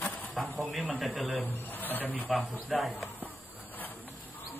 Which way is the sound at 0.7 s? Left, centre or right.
Centre.